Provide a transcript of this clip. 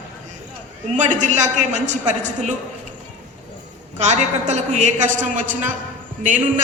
ఉమ్మడి జిల్లాకే మంచి పరిచితులు. కార్యకర్తలకు ఏ కష్టం వచ్చినా నేనున్నా.